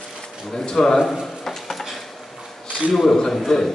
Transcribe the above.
냉철한 CEO 역할인데.